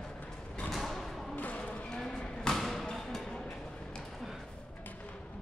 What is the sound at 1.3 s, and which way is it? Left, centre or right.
Music, left.